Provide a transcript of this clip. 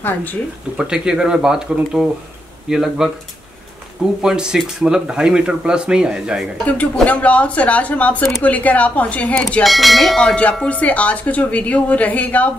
हाँ जी। दुपट्टे की अगर मैं बात करूं तो ये लगभग 2.6 मतलब 2.5 मीटर प्लस में ही आ जाएगा। Welcome to Poonam vlogs. और आज हम आप सभी को लेकर आ पहुंचे हैं जयपुर में, और जयपुर से आज का जो वीडियो वो रहेगा।